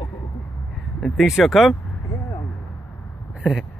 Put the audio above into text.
You think she'll come? Hell no.